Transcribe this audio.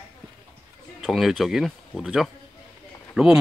정열적인 모드죠. 로봇.